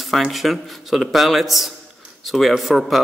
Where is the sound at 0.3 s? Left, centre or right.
Centre.